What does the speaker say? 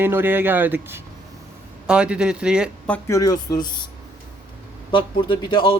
Oraya geldik. Audi Retro'ya bak görüyorsunuz. Bak burada bir de.